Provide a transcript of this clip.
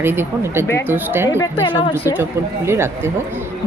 এই দেখুন, এটা জুতো স্ট্যান্ড, এখানে সব জুতো চপ্পল খুলে রাখতে হয়।